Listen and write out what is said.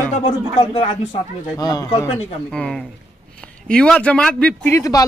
तो बड़ू विकल्प के आदमी साथ में जाए, विकल्प नहीं काम। युवा जमात भी पीड़ित बा।